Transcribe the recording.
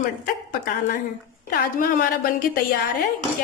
Minute तक पकाना है। राजमा हमारा बनके तैयार है।